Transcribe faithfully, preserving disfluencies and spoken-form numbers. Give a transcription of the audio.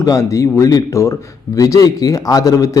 காந்தி உள்ளிட்டோர் விஜய்க்கு ஆதரவு.